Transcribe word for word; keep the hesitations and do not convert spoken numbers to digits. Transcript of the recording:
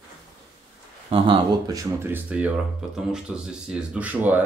Ага, вот почему триста евро. Потому что здесь есть душевая.